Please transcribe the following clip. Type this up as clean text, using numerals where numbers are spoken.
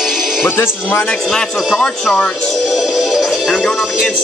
But this is my next match of Cardsharks, and I'm going up against